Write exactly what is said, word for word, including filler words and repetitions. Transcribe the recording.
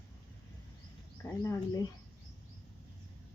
काय लागले.